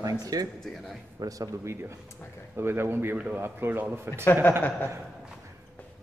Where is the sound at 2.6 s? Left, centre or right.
Right.